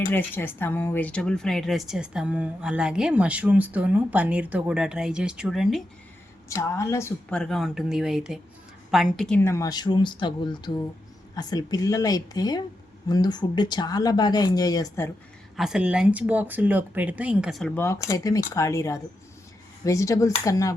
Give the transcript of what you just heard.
Rice చేస్తాము, vegetable fried rice చేస్తాము. అలాగే మష్రూమ్స్తోనూ పన్నీర్తో కూడా ట్రై చేసి చూడండి, చాలా సూపర్గా ఉంటుంది. ఇవైతే పంటి కింద మష్రూమ్స్ తగులుతూ అసలు పిల్లలైతే ముందు ఫుడ్ చాలా బాగా ఎంజాయ్ చేస్తారు. అసలు లంచ్ బాక్సుల్లోకి పెడితే ఇంక అసలు బాక్స్ అయితే మీకు ఖాళీ రాదు. వెజిటబుల్స్ కన్నా.